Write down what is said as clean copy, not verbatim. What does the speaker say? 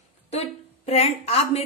तो फ्रेंड, आप मेरे